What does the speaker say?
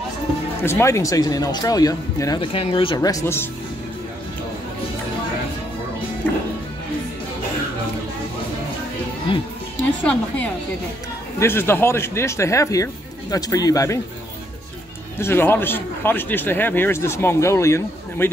It's mating season in Australia. You know, the kangaroos are restless. This is the hottest dish they have here. That's for you, baby. This is the hottest dish they have here is this Mongolian, and we